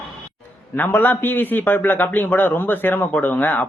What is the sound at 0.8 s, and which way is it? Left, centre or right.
Speech, left.